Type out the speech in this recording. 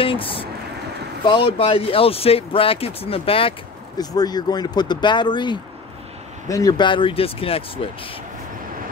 Tanks, followed by the L-shaped brackets in the back is where you're going to put the battery, then your battery disconnect switch.